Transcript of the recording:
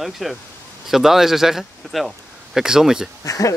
Ook zo. Ik ga dan eens zeggen. Vertel. Kijk, een zonnetje.